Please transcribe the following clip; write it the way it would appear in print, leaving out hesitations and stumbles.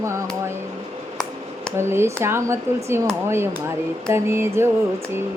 હોય, ભલે શ્યામ તુલસીમાં હોય, મારે તને જોવો છે.